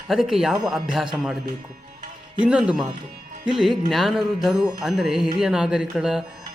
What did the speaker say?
ಅದಕ್ಕೆ ಯಾವ ಅಭ್ಯಾಸ ಮಾಡಬೇಕು? ಇನ್ನೊಂದು ಮಾತು, ಇಲ್ಲಿ ಜ್ಞಾನವೃದ್ಧರು ಅಂದರೆ ಹಿರಿಯ ನಾಗರಿಕರ.